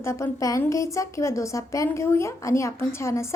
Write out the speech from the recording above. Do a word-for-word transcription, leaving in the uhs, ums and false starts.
आता आपण पॅन घ्यायचा किंवा डोसा पॅन घेऊया आणि आपण छान असा.